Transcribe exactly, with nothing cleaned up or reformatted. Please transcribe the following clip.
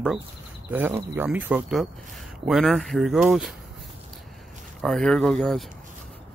Bro. The hell? You got me fucked up. Winner. Here he goes. All right, here it goes, guys.